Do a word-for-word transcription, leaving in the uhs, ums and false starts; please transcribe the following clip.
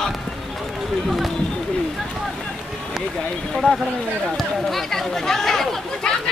थोड़ा खड़ा।